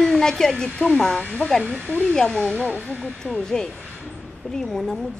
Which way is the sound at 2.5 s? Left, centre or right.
Left.